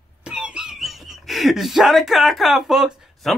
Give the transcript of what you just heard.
Shot a caca, folks.